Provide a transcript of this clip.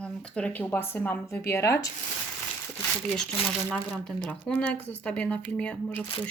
Które kiełbasy mam wybierać. To sobie jeszcze może nagram ten rachunek, zostawię na filmie, może ktoś